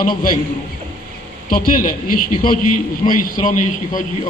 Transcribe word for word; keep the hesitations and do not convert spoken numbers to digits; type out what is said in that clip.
Węgrów. To tyle, jeśli chodzi z mojej strony, jeśli chodzi o